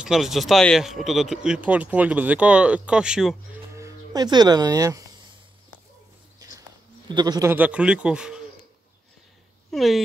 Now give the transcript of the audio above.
Na razie zostaje, to powoli będę kosił. No i tyle, no nie? Tylko kosił trochę dla królików. No i.